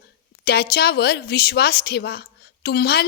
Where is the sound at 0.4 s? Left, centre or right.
Left.